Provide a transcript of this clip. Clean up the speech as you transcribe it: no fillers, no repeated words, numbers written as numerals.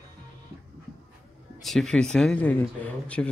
چه پسری داری؟ چه.